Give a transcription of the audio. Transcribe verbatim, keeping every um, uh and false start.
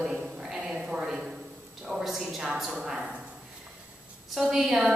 Or any authority to oversee JobsOhio. So the uh,